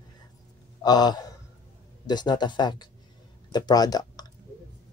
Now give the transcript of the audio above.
Does not affect the product.